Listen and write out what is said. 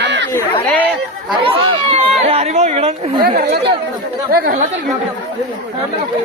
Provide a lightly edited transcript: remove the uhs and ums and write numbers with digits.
अरे हरिभाऊ इकडं.